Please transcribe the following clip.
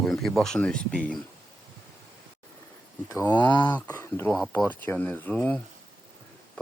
Хіба що не вспіємо. Так, друга партія внизу.